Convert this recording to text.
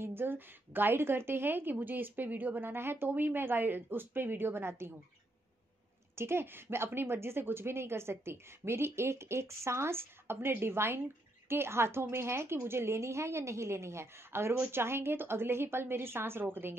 Angel guide करते हैं कि मुझे इस पे वीडियो बनाना है तो भी मैं गाइड उस पे वीडियो बनाती हूँ, ठीक है। मैं अपनी मर्जी से कुछ भी नहीं कर सकती। मेरी एक एक सांस अपने डिवाइन के हाथों में है कि मुझे लेनी है या नहीं लेनी है। अगर वो चाहेंगे तो अगले ही पल मेरी सांस रोक देंगे।